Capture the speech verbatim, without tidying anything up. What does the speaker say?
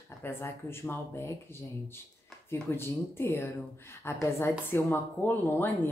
Apesar que os Malbec, gente, fica o dia inteiro. Apesar de ser uma colônia.